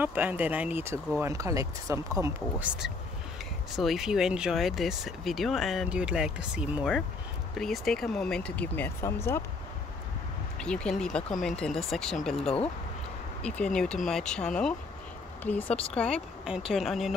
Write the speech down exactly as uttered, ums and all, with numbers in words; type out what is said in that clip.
Up, and then I need to go and collect some compost. So if you enjoyed this video and you'd like to see more, please take a moment to give me a thumbs up. You can leave a comment in the section below. If you're new to my channel, please subscribe and turn on your